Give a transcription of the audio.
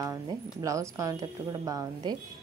బాగుంది. Blouse concept కూడా బాగుంది.